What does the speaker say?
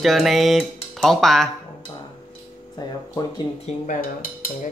เจอในท้องปลา ท้องปลา ใช่ครับคนกินทิ้งไปแล้วมันก็